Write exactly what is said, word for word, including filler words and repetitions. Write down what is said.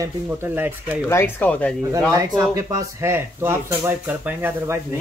Camping होता है lights का ही होता है। लाइट्स का होता है जी। रात अगर लाइट्स को आपके पास है तो आप सर्वाइव कर पाएंगे, अदरवाइज नहीं।